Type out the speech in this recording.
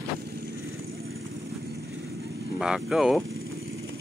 Baka oh.